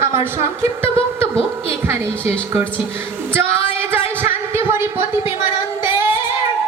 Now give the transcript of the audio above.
আমার সংক্ষিপ্ত বক্তব্য এখানেই শেষ করছি। জয় জয় শান্তি হরিপতি প্রেমানন্দে।